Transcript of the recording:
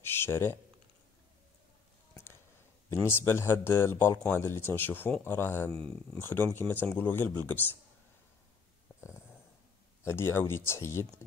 الشارع. بالنسبة لهاد البالكون هذا اللي تنشوفو راه مخدوم كما تنقولوا غير بالقبص، هادي عاود يتحيد.